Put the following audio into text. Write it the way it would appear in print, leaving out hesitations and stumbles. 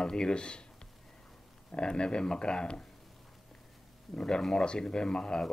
Vírus ne'ebé maka nu'udar moras ne'ebé maka